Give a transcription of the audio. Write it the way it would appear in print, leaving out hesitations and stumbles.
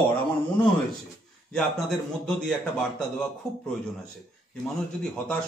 আমার মনে হয়েছে যে আপনাদের মধ্য দিয়ে একটা বার্তা দেওয়া খুব প্রয়োজন আছে, যে মানুষ যদি হতাশ।